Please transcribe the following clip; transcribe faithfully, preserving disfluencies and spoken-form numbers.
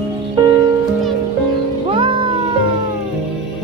Wow.